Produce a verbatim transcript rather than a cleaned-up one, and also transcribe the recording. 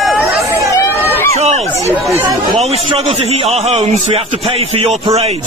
Charles, while we struggle to heat our homes, we have to pay for your parade.